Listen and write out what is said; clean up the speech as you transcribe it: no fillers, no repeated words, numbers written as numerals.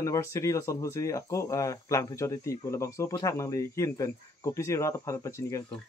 Anniversary lason ahutsi ako klangthu chot titi pu labangso aputhak nangli ahin pen kopisi rat aphan pachini kangtung?